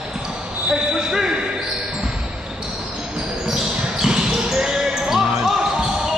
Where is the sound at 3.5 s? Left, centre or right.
Centre.